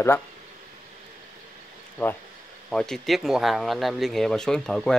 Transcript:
Lắm. Rồi, mọi chi tiết mua hàng anh em liên hệ vào số điện thoại của em.